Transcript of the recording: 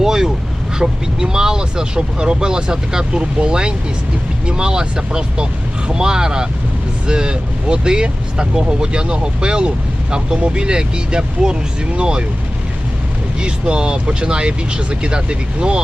Щоб піднімалося, щоб робилася така турбулентність і піднімалася просто хмара з води, з такого водяного пилу автомобіля, який йде поруч зі мною. Дійсно починає більше закидати вікно.